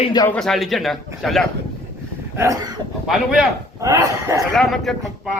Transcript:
Hindi ako kasali dyan, ha? Siya lang. O, paano kuya? Salamat ka at magpa.